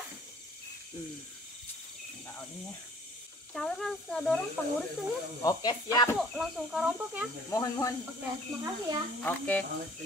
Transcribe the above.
Naon ya? Capek mas ngadorong panguruskeun ya. Oke, siap. Aku langsung ke rompok ya. Mohon, mohon. Oke, makasih ya. Oke.